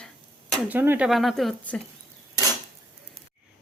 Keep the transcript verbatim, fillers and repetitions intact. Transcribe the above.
ওর জন্য এটা বানাতে হচ্ছে।